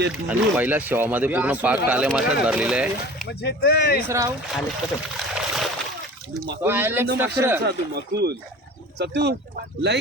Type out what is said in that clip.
आणि पहिल्याच शेवामध्ये पूर्ण पाक काल्या माशात भरलेले आहे. सतू.